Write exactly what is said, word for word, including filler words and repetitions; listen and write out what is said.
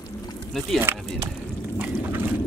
នៅទៀតនៅទៀត។